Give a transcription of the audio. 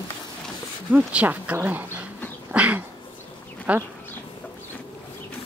Ну, чавкалӧ. А?